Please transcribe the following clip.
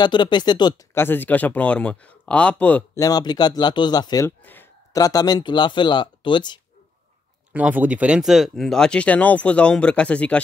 Temperatură peste tot, ca să zic așa până la urmă. Apă le-am aplicat la toți la fel, tratamentul la fel la toți. Nu am făcut diferență, aceștia nu au fost la umbră, ca să zic așa.